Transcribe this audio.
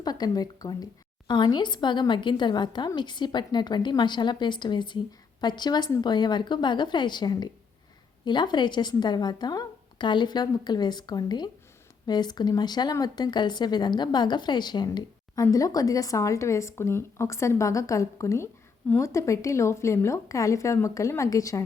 పక్కన పెట్టుకోండి. ఆనియన్స్ బాగా మగ్గిన తర్వాత మిక్సీ పట్టినటువంటి మసాలా పేస్ట్ వేసి పచ్చివాసన పోయే వరకు బాగా ఫ్రై చేయండి. ఇలా ఫ్రై చేసిన తర్వాత కాలీఫ్లవర్ ముక్కలు వేసుకోండి. వేసుకుని మసాలా మొత్తం కలిసే విధంగా బాగా ఫ్రై చేయండి. అందులో కొద్దిగా సాల్ట్ వేసుకుని ఒకసారి బాగా కలుపుకుని మూత పెట్టి లో ఫ్లేమ్లో కాలీఫ్లవర్ ముక్కల్ని మగ్గించండి.